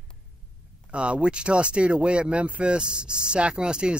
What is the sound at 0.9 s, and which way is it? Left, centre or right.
Speech, right.